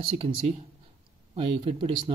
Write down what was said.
As you can see, my fretboard is now